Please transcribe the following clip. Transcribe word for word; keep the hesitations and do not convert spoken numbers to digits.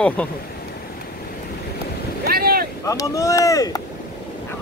¡Vamos, Noé!